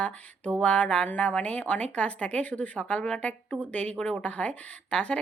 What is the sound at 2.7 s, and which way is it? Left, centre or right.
Speech, left.